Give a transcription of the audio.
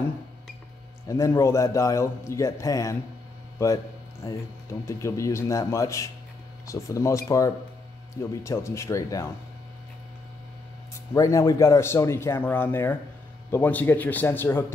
And then roll that dial, you get pan, but I don't think you'll be using that much. So for the most part, you'll be tilting straight down. Right now we've got our Sony camera on there, but once you get your sensor hooked